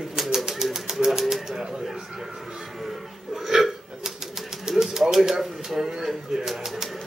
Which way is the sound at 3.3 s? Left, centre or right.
Centre.